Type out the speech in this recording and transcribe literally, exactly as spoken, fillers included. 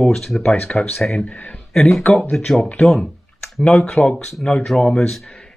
To the base coat setting, and it got the job done. No clogs, no dramas.